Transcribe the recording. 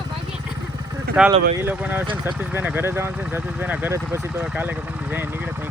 ચાલો ભાઈ, એ લોકોને હવે છે ને સતીશભાઈના ઘરે જવાનું છે ને સતીશભાઈના ઘરેથી પછી તો કાલે કે પમદી જઈ નીકળે. તો.